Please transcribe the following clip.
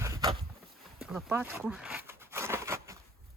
Лопатку.